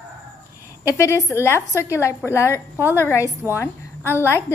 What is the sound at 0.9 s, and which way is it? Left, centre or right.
Speech, left.